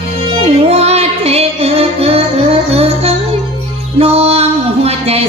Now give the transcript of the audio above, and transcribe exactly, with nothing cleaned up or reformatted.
หัวใจเออเออเออเออเออ น้องหัวใจ